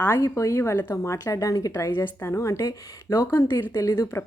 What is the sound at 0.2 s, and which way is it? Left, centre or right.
A woman's voice, left.